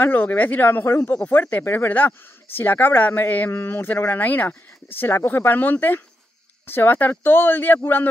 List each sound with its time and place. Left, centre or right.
0.0 s speech: left
4.1 s speech: left